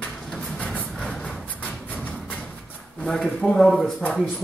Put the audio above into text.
And I can pull it out of its packing.